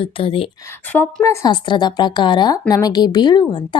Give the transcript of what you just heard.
ಸ್ವಪ್ನಶಾಸ್ತ್ರದ ಪ್ರಕಾರ ನಮಗೆ ಬೀಳುವಂಥ.